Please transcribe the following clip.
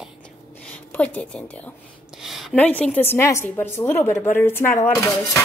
Put it in there. I know you think this is nasty, but it's a little bit of butter. It's not a lot of butter.